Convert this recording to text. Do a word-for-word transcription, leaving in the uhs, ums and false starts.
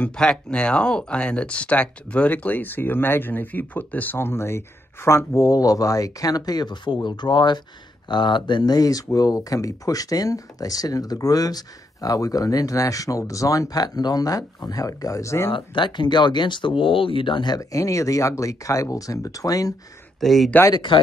Packed now, and it's stacked vertically. So you imagine if you put this on the front wall of a canopy of a four-wheel drive, uh, then these will can be pushed in. They sit into the grooves. Uh, we've got an international design patent on that, on how it goes in. Uh, that can go against the wall. You don't have any of the ugly cables in between. The data cable.